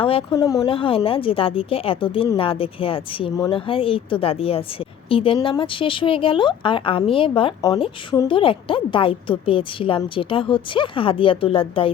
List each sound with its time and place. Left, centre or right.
0.0 s a woman's voice: left